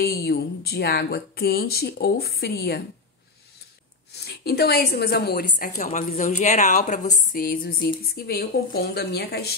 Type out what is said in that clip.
De água quente ou fria. Então é isso, meus amores. Aqui é uma visão geral pra vocês, os itens que venham compondo a minha caixinha.